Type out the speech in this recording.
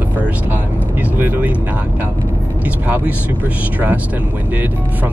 The first time. He's literally knocked out. He's probably super stressed and winded from